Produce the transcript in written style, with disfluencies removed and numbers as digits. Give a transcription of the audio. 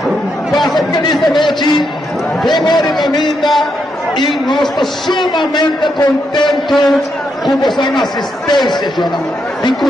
Pasa felis anochi, bon ora caminda y nos ta sumamente contento cu boso asistencia, Jonah.